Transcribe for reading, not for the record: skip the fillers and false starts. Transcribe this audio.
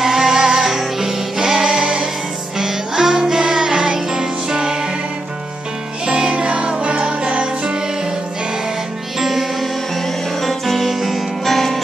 Happiness and love that I can share in a world of truth and beauty.